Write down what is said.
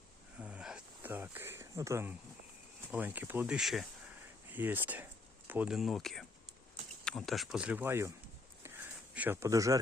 Так, ну там маленькі плоди ще є поодинокі. Он теж позриваю. Зараз подожар.